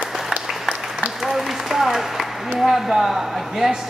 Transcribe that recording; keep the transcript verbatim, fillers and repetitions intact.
Before we start, we have uh, a guest.